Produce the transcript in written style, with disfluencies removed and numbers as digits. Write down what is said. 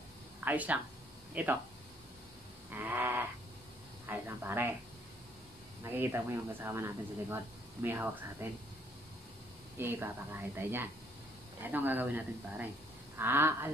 Ayos lang. Ito. Ah, ayos lang pare. Nakikita mo yung kasama natin sa likod. May hawak sa atin. Ipapakain tayo dyan. Ito ang gagawin natin pare.